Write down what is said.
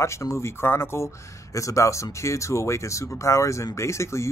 Watch the movie Chronicle. It's about some kids who awaken superpowers and basically